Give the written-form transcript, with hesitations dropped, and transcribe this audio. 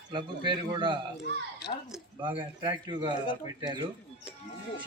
Club పేరు కూడా బాగా అట్రాక్టివ్గా పెట్టారు.